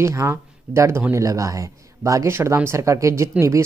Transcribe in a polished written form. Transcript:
जी हाँ, दर्द होने लगा है। बागेश्वर धाम सरकार के जितनी भी।